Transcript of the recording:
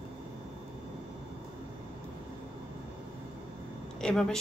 এভাবে।